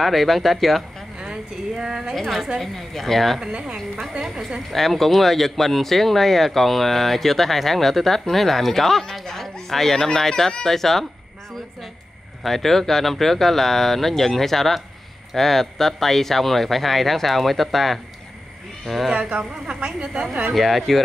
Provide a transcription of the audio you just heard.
Đi bán Tết chưa? À, chị lấy rồi Sơn. Dạ. Mình lấy hàng bán Tết rồi Sơn. Em cũng giật mình xíu nói còn chưa tới 2 tháng nữa tới Tết, nói là mình có. Ai giờ năm nay Tết tới sớm. Hồi trước năm trước là nó nhừng hay sao đó. Tết Tây xong rồi phải 2 tháng sau mới Tết ta. Giờ còn có tháng mấy nữa Tết rồi. Dạ chưa.